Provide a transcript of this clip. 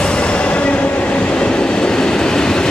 (no speech)